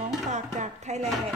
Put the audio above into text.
ของฝากจากไทยแลนด์